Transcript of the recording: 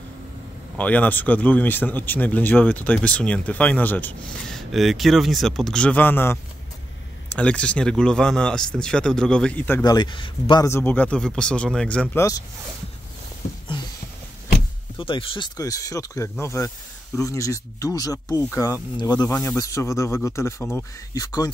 O, ja na przykład lubię mieć ten odcinek lędźwiowy tutaj wysunięty. Fajna rzecz. Kierownica podgrzewana, elektrycznie regulowana, asystent świateł drogowych i tak dalej. Bardzo bogato wyposażony egzemplarz. Tutaj wszystko jest w środku jak nowe. Również jest duża półka ładowania bezprzewodowego telefonu i w końcu